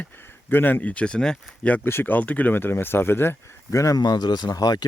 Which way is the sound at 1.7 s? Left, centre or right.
Left.